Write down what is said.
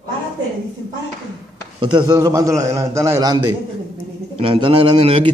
Párate, le dicen, párate. No te estás asomando en la ventana grande. En la ventana grande, no, aquí.